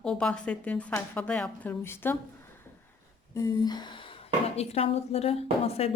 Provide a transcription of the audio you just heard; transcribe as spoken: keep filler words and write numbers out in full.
O bahsettiğim sayfada yaptırmıştım. Ee, ya ikramlıkları masaya